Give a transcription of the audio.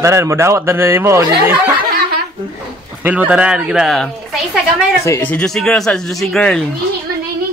Tanan mo dawat tanan mo. Feel mo tanan kita. Sa isa gamay ra. Si Juicy Girl, sa si Juicy Girl. Ngihi man ini.